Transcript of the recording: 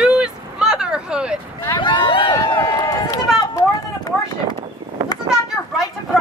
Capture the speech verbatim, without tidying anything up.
Choose motherhood. This is about more than abortion. This is about your right to